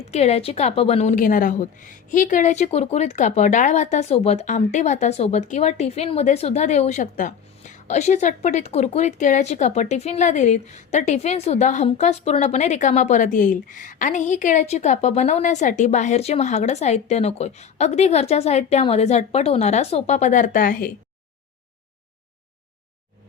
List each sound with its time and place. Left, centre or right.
0.1 s a woman's voice: left